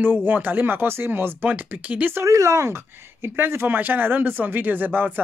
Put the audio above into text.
No want. Halima come say must born the pikin. This story long. E plenty for my channel. I don do some videos about her.